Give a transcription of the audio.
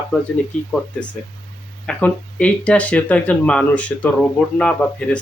আপনার জন্য কি করতেছে। এখন এইটা সে তো একজন মানুষ, সে তো রোবট না বা ফেরেশতা।